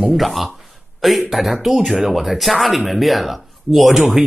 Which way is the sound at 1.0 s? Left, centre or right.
Centre.